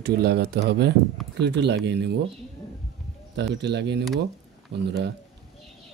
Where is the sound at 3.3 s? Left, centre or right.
Right.